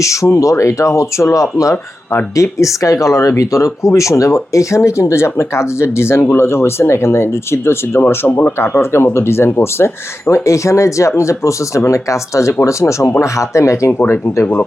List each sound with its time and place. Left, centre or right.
0.0 s speech: left
8.3 s speech: left
8.5 s speech: left